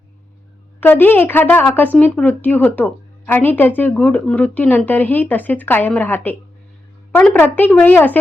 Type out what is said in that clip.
कधी एखादा आकस्मिक मृत्यू होतो आणि त्याचे गूढ मृत्यूनंतरही तसेच कायम राहते. पण प्रत्येक वेळी असे.